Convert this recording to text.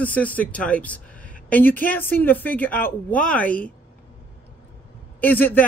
Narcissistic types, and you can't seem to figure out why is it that.